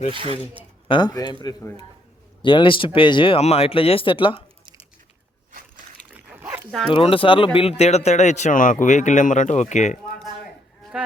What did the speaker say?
ఆ? Journalist page అమ్మ, ఇట్లా చేస్తే ఎట్లా? నువ్వు రెండు సార్లు బిల్ తేడా తేడా ఇచ్చావు నాకు. వెహికల్ నెంబర్ అంటే ఓకే.